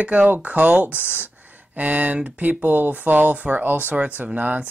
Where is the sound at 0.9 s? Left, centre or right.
Left.